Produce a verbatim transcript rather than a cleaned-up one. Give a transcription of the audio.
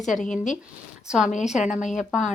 జరిగింది. స్వామి శరణమయ్యప్ప.